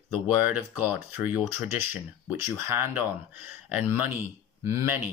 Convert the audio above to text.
the word of God through your tradition, which you hand on, and many, many.